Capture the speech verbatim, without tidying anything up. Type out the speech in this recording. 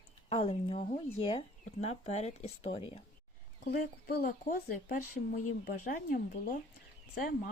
Але в нього є одна передісторія. Коли я купила кози, першим моїм бажанням було це.